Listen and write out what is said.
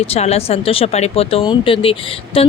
చాలా సంతోషపడిపోతూ ఉంటుంది.